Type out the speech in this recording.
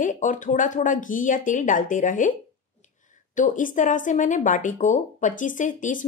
और थोड़ा थोड़ा घी या तेल डालते रहे। तो इस तरह से मैंने बाटी को 25 से 30